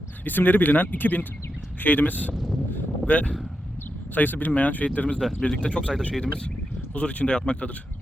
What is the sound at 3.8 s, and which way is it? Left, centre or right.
Speech, left.